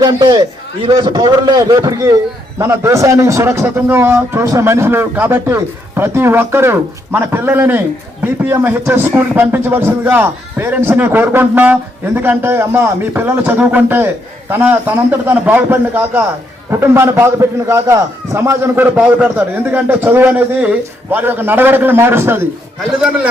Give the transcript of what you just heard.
ఎందుకంటే ఈరోజు పౌరులే రేపటికి మన దేశానికి సురక్షితంగా చూసే మనుషులు. కాబట్టి ప్రతి ఒక్కరూ మన పిల్లలని BPMHS స్కూల్కి పంపించవలసిందిగా పేరెంట్స్ని కోరుకుంటున్నాం. ఎందుకంటే అమ్మ, మీ పిల్లలు చదువుకుంటే తనంతట తను బాగుపడిన కాక, కుటుంబాన్ని బాగుపెట్టిన కాక, సమాజాన్ని కూడా బాగుపెడతాడు. ఎందుకంటే చదువు అనేది వారి యొక్క నడవడికలు మారుస్తుంది. తల్లిదండ్రులు.